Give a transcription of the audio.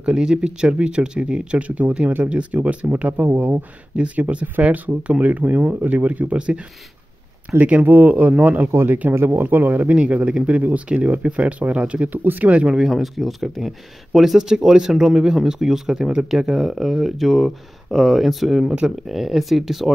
कलेजे पे चर्बी चढ़ चुकी होती है, मतलब जिसके ऊपर से मोटापा हुआ हो, जिसके ऊपर से फैट्स एक्युमुलेट हुए हो लीवर के ऊपर से, लेकिन वो नॉन अल्कोहलिक है, मतलब वो अल्कोहल वगैरह भी नहीं करता, लेकिन फिर भी उसके लीवर पे फैट्स वगैरह आ चुके हैं, तो उसके मैनेजमेंट भी हम इसको यूज़ करते हैं। Polycystic ovary syndrome में भी हम इसको यूज़ करते हैं, मतलब क्या क्या जो मतलब ऐसी।